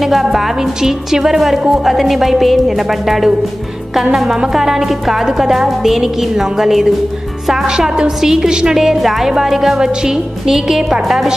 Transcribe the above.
భావించి చివరి వరకు అతని వైపే నిలబడ్డాడు. కన్న మమకారానికి కాదు కదా దేనికి లొంగలేదు. సాక్షాత్తు శ్రీకృష్ణుడే రాయబారిగా వచ్చి నీకే పట్టాభిషేకం.